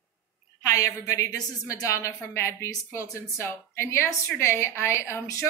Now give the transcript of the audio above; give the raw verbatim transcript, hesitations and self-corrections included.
Hi everybody, this is Madonna from Mad Beast Quilt and Sew. And yesterday I um, showed